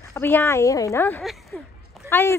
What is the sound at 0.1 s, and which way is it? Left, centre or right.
Speech, centre.